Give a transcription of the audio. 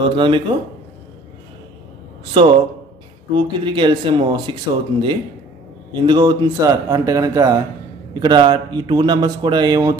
అవుతుంది మీకు? సో 2కి 3కి ఎల్సిఎం 6 అవుతుంది. ఎందుకు అవుతుంది సార్ అంటే కనుక ఇక్కడ ఈ 2 నెంబర్స్ కూడా ఏమవుతాయి?